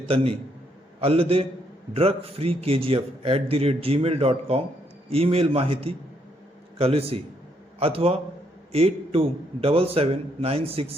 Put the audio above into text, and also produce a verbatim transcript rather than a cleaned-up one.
ತನ್ನಿ. ಅಲ್ಲದೆ drug free K G F at the rate Gmail dot com email ಮಾಹಿತಿ ಕಳಿಸಿ ಅಥವಾ eight two double seven nine six.